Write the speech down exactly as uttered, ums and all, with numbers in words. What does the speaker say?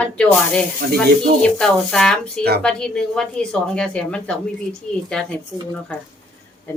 มันจ่อเด้ วันที่ วันที่ยี่สิบเก้าสามสิบ ครับ วันที่หนึ่งวันที่สองจังซี่มันต้องมีพิธีจัดให้ปู่เนาะค่ะ